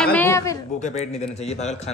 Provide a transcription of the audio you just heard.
मैं या फिर भूखे पेट नहीं देना चाहिए पागल। खाना।